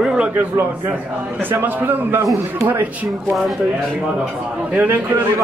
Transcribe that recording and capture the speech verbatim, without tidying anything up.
Vlog è il vlog. Stiamo aspettando da un'ora e cinquanta e non è ancora arrivato.